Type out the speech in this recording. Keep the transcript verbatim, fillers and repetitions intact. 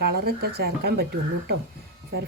കളറൊക്കെ ചേർക്കാൻ പറ്റുള്ളൂ കേട്ടോ.